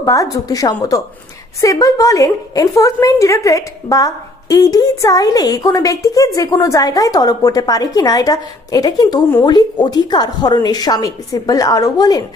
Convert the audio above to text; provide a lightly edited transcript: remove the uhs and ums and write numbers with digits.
বা যুক্তিসম্মত। সিব্বল বলেন, enforcement directorate বা ইডি চাইলেই কোনো ব্যক্তিকে যে কোনো জায়গায় তলব করতে পারে কিনা, এটা কিন্তু মৌলিক অধিকার হরণের শামিল। সিব্বল আরও বলেন,